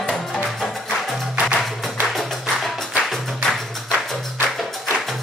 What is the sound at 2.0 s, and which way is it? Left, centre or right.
Music, centre.